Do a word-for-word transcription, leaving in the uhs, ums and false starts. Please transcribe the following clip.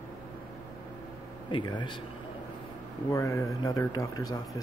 Hey guys, we're at another doctor's office.